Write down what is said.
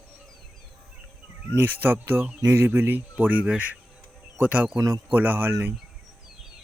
নিস্তব্ধ নিরিবিলি পরিবেশ, কোথাও কোনো কোলাহল নেই।